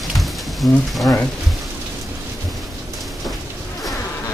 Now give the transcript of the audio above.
All right.